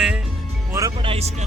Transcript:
पोरं पण आईश.